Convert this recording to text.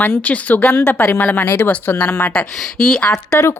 మంచి సుగంధ పరిమళం అనేది వస్తుందన్నమాట. ఈ అత్తరు.